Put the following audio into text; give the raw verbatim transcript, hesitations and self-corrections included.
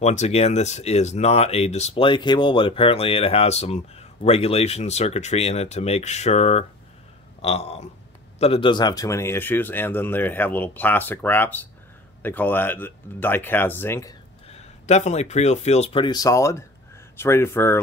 Once again, this is not a display cable, but apparently it has some regulation circuitry in it to make sure um, that it doesn't have too many issues. And then they have little plastic wraps. They call that die-cast zinc. Definitely feels pretty solid. It's rated for